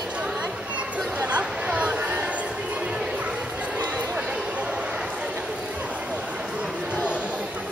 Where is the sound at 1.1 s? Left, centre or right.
Right.